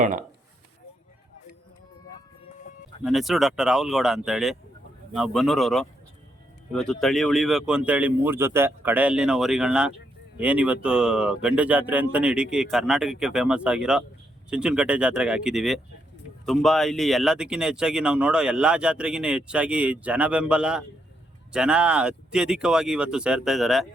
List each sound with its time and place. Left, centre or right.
0.0 s speech: right
3.0 s speech: centre
7.0 s speech: centre